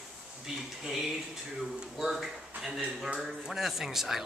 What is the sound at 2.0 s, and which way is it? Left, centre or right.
Speech, centre.